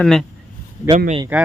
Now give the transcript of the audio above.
ને ગમે એ.